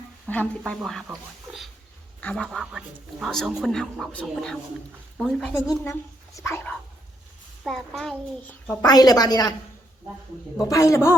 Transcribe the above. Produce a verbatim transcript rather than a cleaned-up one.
ห้ามสิไปบ่หาพ่อบ่ เอาเว้าเว้าก่อนเว้าสองคนเฮาเว้าสองคนเฮาบ่มีไผได้ยินนำสิไปบ่ บ่ไป บ่ไปเลยบ้านนี้นะ บ่ไปเลยบ่